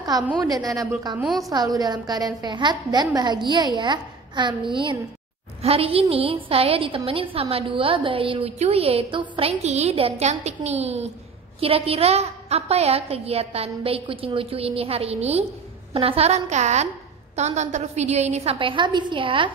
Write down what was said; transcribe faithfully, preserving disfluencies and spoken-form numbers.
Kamu dan anabul kamu selalu dalam keadaan sehat dan bahagia ya. Amin. Hari ini saya ditemenin sama dua bayi lucu, yaitu Frankie dan Cantik nih. Kira-kira apa ya kegiatan bayi kucing lucu ini hari ini? Penasaran kan? Tonton terus video ini sampai habis ya.